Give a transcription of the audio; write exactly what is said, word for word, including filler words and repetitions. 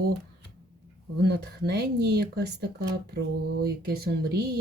В натхненні якась така, про якесь омріяння.